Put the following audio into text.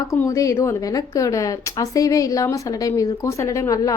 பார்க்கும்போதே ஏதோ அந்த விளக்கோட அசைவே இல்லாமல் சில டைம் இருக்கும், சில டைம் நல்லா.